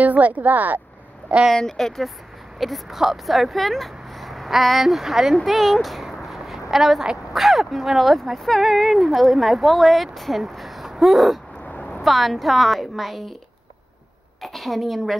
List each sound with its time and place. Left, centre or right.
0.0 s speech: right
1.5 s speech: centre
11.6 s a sound: left
11.9 s a woman's voice: centre
14.4 s speech: centre